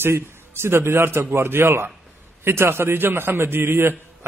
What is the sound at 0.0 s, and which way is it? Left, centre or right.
A man's voice, right.